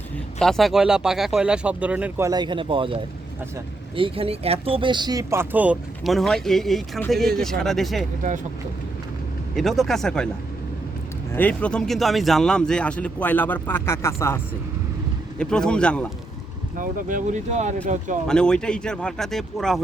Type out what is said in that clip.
কাঁচা কয়লা, পাকা কয়লা, সব ধরনের কয়লা এখানে পাওয়া যায়। আচ্ছা, এইখানে এত বেশি পাথর মনে হয় এইখান থেকে কি সারা দেশে? এটা শক্ত। এটাও তো কাঁচা কয়লা। এই প্রথম কিন্তু আমি জানলাম যে আসলে কয়লা আবার পাকা কাঁচা আছে, এই প্রথম জানলাম। না, ওটা ব্যবহৃত আর এটা হচ্ছে মানে ওইটা ইটের ভাটাতে পোড়া।